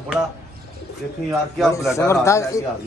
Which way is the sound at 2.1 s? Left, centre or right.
Centre.